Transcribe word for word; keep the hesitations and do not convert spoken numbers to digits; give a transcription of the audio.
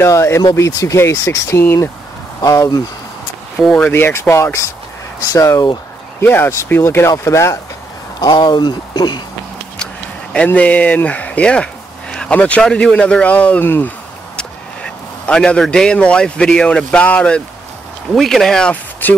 Uh, M L B two K sixteen um, for the Xbox. So yeah, just be looking out for that. Um, and then yeah, I'm gonna try to do another um another day in the life video in about a week and a half, two.